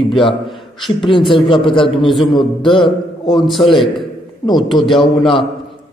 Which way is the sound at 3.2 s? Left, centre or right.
Centre.